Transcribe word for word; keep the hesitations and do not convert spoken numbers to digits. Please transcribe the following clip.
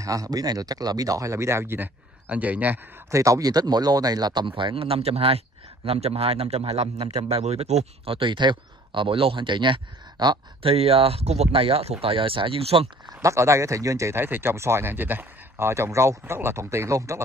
À, bí này là chắc là bí đỏ hay là bí đao gì nè anh chị nha. Thì tổng diện tích mỗi lô này là tầm khoảng năm trăm hai mươi, năm trăm hai mươi, năm trăm hai mươi lăm, năm trăm ba mươi mét vuông, tùy theo à, mỗi lô anh chị nha. Đó thì à, khu vực này á, thuộc tại à, xã Diên Xuân. Đất ở đây thì như anh chị thấy thì trồng xoài này anh chị này, à, trồng rau rất là thuận tiện luôn, rất là.